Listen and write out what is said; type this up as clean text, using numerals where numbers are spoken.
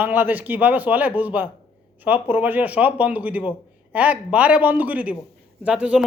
বাংলাদেশ কিভাবে চলে বুঝবা। সব প্রবাসীরা সব বন্ধ করে দিব, একবারে বন্ধ করে দিব, যাতে জন্য।